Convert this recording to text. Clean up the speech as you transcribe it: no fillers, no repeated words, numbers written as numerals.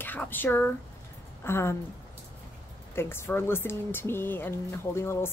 Capture. Thanks for listening to me and holding a little